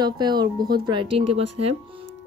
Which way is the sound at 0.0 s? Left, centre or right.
Centre.